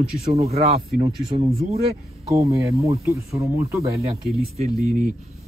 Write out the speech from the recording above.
Non ci sono graffi, non ci sono usure, come sono molto belli anche gli stellini.